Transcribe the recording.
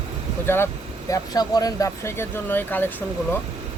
তো যারা ব্যবসা করেন, ব্যবসায়িকের জন্য এই কালেকশনগুলো।